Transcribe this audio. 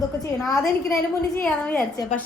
ഇതൊക്കെ ചെയ്യണം. അതെനിക്ക് മുന്നേ ചെയ്യാന്ന് വിചാരിച്ചത്. പക്ഷെ.